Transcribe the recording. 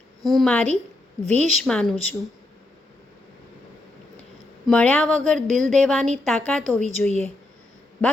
હું મારી વિશ માનું છું. મળ્યા વગર દિલ દેવાની તાકાત હોવી જોઈએ.